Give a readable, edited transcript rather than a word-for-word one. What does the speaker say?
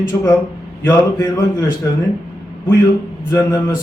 Çokal Yağlı Pehlivan Güreşlerinin bu yıl düzenlenmesi.